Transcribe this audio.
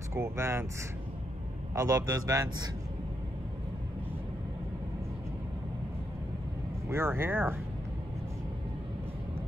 School vents. I love those vents. We are here.